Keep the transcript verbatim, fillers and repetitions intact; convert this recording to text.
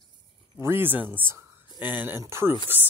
reasons and, and proofs.